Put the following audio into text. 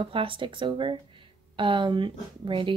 Plastics over. Randy.